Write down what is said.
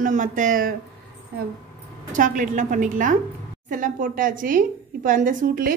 மற்ற சாக்லேட்லாம் பண்ணிக்கலாம். எல்லாம் போட்டாச்சு. இப்போ அந்த சூட்லேயே.